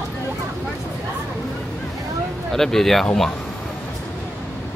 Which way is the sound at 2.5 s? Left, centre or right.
Centre.